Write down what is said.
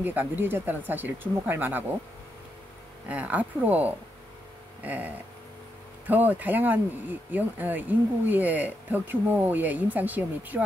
단계가 느려졌다는 사실을 주목할 만하고 앞으로 더 다양한 인구의 더 규모의 임상시험이 필요할.